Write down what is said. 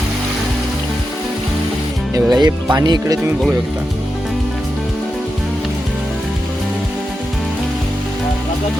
हे बघा, हे पाणी इकडे तुम्ही बघू शकता.